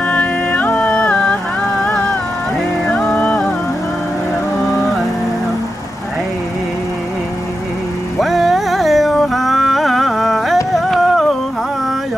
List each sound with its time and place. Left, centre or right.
0.1 s music: centre
2.9 s music: centre
8.2 s music: centre